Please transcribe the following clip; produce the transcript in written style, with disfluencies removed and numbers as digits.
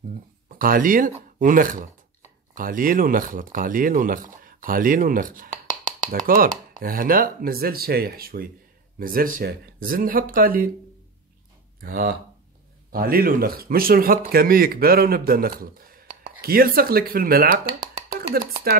قليل ونخلط، قليل ونخلط، قليل ونخلط، قليل ونخلط. D'accord. هنا مازال شايح شوي، مازال شايح، زيد نحط قليل، ها قليل ونخلط، مش نحط كمية كبيرة ونبدا نخلط. كي يلصق لك في الملعقة تقدر تستعمل.